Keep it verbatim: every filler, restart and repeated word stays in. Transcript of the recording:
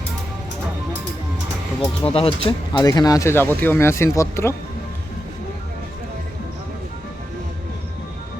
তো বক্স বাঁধা হচ্ছে। আর এখানে আছে যাবতীয় মেশিনপত্র।